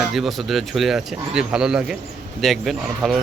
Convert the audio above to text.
2 বছর ধরে ঝুলে আছে। যদি ভালো লাগে দেখবেন, আর ভালো।